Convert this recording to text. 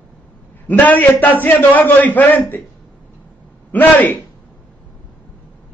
Nadie está haciendo algo diferente. Nadie.